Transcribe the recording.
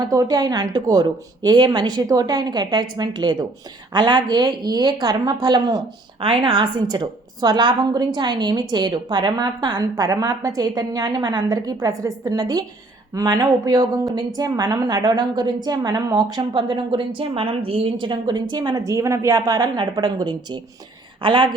తోటి ఆయన అంటుకోరు. ఏ మనిషితోటి ఆయనకు అటాచ్మెంట్ లేదు. అలాగే ఏ కర్మఫలము ఆయన ఆశించరు. స్వలాభం గురించి ఆయన ఏమీ చేయరు. పరమాత్మ చైతన్యాన్ని మనందరికీ ప్రసరిస్తున్నది మన ఉపయోగం గురించే, మనం నడవడం గురించే, మనం మోక్షం పొందడం గురించే, మనం జీవించడం గురించి, మన జీవన వ్యాపారాలు నడపడం గురించి. అలాగే.